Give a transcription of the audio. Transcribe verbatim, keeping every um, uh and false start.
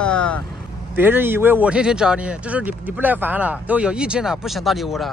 别人以为我天天找你，就是你你不耐烦了，都有意见了，不想搭理我了。